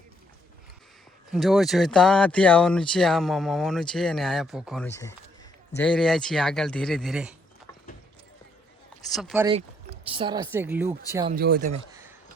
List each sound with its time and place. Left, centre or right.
1.3 s speech: centre
9.0 s speech: centre
11.3 s speech: right